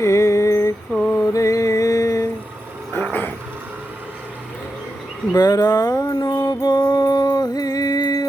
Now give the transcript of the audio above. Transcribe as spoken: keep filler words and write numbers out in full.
করে বেড়ানো বহি।